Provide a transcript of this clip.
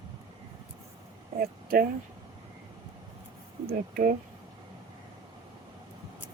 একটা, দুটো।